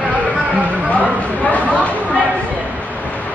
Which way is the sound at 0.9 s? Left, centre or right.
Left.